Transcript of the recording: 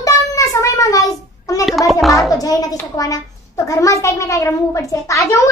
લોકડાઉનના સમયમાં ગાઈઝ, તમને ખબર છે, બહાર તો જઈ નથી શકવાના, તો ઘરમાં જ કંઈક ને કંઈક રમવું પડશે. તો આજે હું